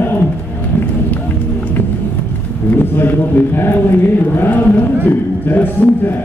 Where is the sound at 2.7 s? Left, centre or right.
Left.